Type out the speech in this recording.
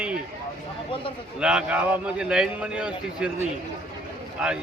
नाही. गावामध्ये लाईन मध्ये व्यवस्थितशीर नाही.